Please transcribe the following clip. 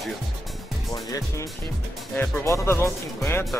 Bom dia, Tinti. Por volta das 11h50,